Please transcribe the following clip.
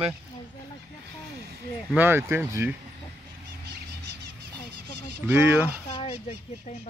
Né? Mas ela quer fazer. Não, entendi. Mas fica muito Lia. Bom à tarde aqui tem.